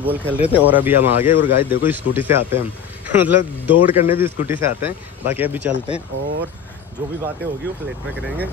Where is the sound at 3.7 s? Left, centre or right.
Centre.